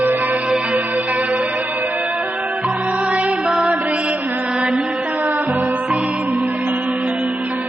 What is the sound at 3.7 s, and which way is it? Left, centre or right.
Mantra, right.